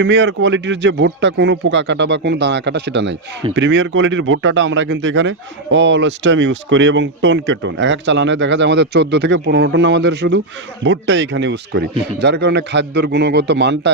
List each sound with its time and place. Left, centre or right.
0.0 s speech: right